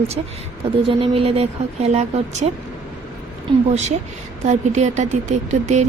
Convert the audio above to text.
তো দুজনে মিলে দেখো খেলা করছে বসে। তার ভিডিওটা দিতে একটু দেরি।